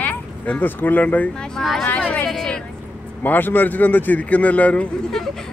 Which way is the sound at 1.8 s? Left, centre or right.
Left.